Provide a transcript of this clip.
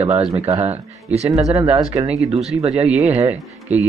आवाज़ में कहा, इसे नज़रअंदाज करने की दूसरी वजह यह है कि।